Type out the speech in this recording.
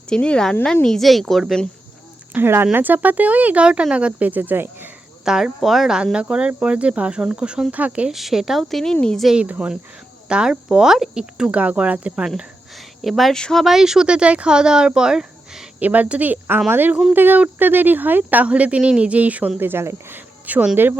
তিনি রান্না নিজেই করবেন। রান্না চাপাতে ওই 11টা নাগাদ বেজে যায়। তারপর রান্না করার পর যে বাসন কোসন থাকে সেটাও তিনি নিজেই ধোন। তারপর একটু গা গড়াতে পান। এবার সবাই শুতে যায় খাওয়া দাওয়ার পর। এবার যদি আমাদের ঘুম থেকে উঠতে দেরি হয় তাহলে তিনি নিজেই সন্ধে জ্বালেন। সন্ধ্যের।